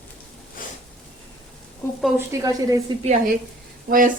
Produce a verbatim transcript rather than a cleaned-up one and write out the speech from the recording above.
खूप पौष्टिक अशी रेसिपी आहे. वयस्कर.